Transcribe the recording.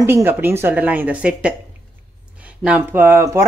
அப்படின்னு சொல்லலாம் இந்த செட்டு. நான்.